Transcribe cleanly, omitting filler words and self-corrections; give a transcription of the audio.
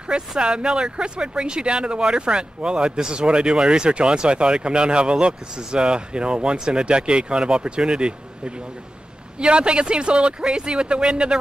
Chris Miller. Chris, what brings you down to the waterfront? Well, this is what I do my research on, so I thought I'd come down and have a look. This is, a once in a decade kind of opportunity, maybe longer. You don't think it seems a little crazy with the wind and the